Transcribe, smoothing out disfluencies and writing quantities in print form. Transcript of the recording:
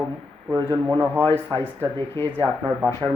প্রয়োজন মনে হয় সাইজটা দেখে যে আপনার বাসার।